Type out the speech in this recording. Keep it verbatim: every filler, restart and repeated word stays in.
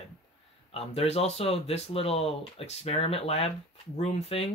Um, there's also this little experiment lab room thing.